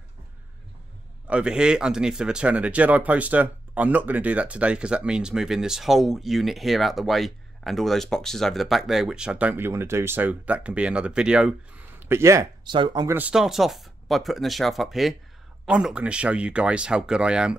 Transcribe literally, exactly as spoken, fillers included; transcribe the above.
Over here underneath the Return of the Jedi poster. I'm not gonna do that today 'cause that means moving this whole unit here out the way and all those boxes over the back there, which I don't really wanna do, so that can be another video. But yeah, so I'm gonna start off by putting the shelf up here. I'm not gonna show you guys how good I am.